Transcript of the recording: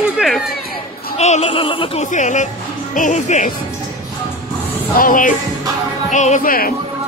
Who's this? Oh, look who's here. Look. Oh, who's this? All right. Oh, what's that?